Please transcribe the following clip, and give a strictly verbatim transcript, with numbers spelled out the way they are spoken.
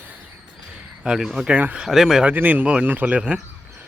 அப்படின்னு. ஓகேங்க. அதே மாதிரி ரஜினி என்போம் இன்னும் சொல்லிடுறேன்.